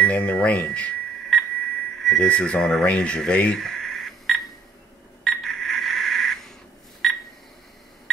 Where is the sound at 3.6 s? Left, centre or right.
Centre.